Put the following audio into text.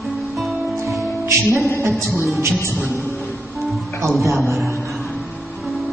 ܟܡܐ ܕܐܬܘܢ ܟܬܒܢ ܥܠ ܕܐܗܐ ܘܪܩܐ،